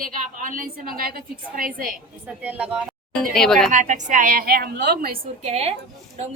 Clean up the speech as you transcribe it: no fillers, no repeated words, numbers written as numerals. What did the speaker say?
आप ऑनलाइन से मंगाए तो फिक्स प्राइस है, ऐसा तेल लगाओ. हे बघा. कर्नाटक से आया है, हम लोग मैसूर के हैं.